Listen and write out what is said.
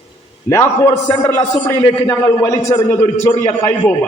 Lahore central അസംബ്ലിയിലേക്ക് ഞങ്ങൾ വലിച്ചെറിഞ്ഞത് ഒരു ചെറിയ കൈബോംബ്.